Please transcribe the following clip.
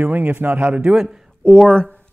Doing, if not how to do it, or